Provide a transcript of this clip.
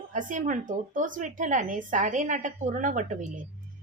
असे म्हणतो तोच विठ्ठलाने सारे नाटक पूर्ण वटविले.